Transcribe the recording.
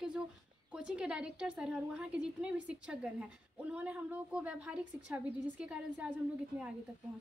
के जो कोचिंग के डायरेक्टर सर हैं और वहाँ के जितने भी शिक्षकगण हैं, उन्होंने हम लोगों को व्यवहारिक शिक्षा भी दी, जिसके कारण से आज हम लोग इतने आगे तक पहुँच।